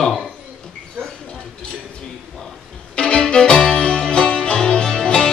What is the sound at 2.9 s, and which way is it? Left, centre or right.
Music, left.